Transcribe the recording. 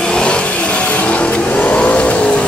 (no speech)